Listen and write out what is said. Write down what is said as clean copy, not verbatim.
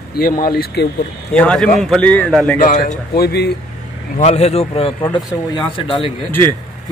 ये माल इसके ऊपर यहाँ से मूंगफली डालेंगे। अच्छा। कोई भी माल है जो प्रोडक्ट्स है वो यहाँ से डालेंगे जी।